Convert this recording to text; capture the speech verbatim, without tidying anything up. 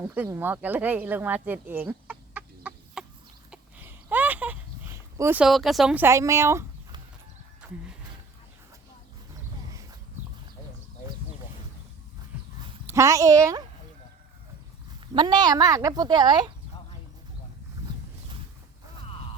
พึ่งหมอก็เลยลงมาเสร็จเอง ปูโซก็สงสัยแมว หาเอง มันแน่มากนะปูเตี้ยเอ้ย